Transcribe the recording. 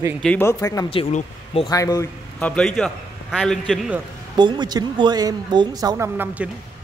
Thiện chí bớt phát 5 triệu luôn, 120, hợp lý chưa? 209 nữa, 49 quê em 46559.